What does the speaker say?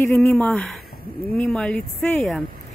Или мимо лицея.